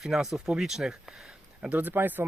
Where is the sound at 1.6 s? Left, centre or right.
Right.